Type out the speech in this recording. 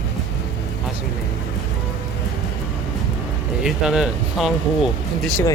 아쉽네. 네, 일단은 상황 보고 현재 시간.